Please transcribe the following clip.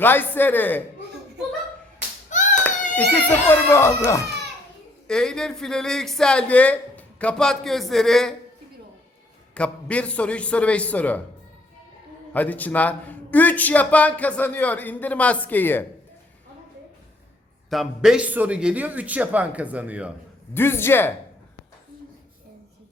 Kayseri. 2-0 mı oldu? Eylül finale yükseldi. Kapat gözleri. Bir soru, 3 soru, 5 soru. Hadi Çınar. 3 yapan kazanıyor. İndir maskeyi. Tam 5 soru geliyor, 3 yapan kazanıyor. Düzce.